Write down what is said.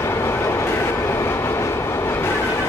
(no speech)